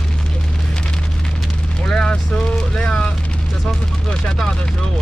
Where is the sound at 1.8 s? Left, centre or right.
Centre.